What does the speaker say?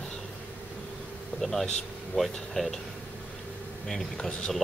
With a nice white head, mainly because there's a